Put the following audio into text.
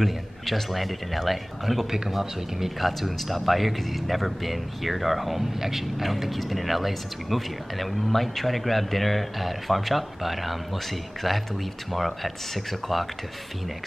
Julian just landed in LA. I'm gonna go pick him up so he can meet Katsu and stop by here because he's never been here to our home. Actually, I don't think he's been in LA since we moved here. And then we might try to grab dinner at a farm shop, but we'll see because I have to leave tomorrow at 6 o'clock to Phoenix.